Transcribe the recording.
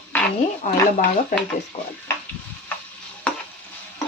దీన్ని ఆయిల్లో బాగా ఫ్రై చేసుకోవాలి.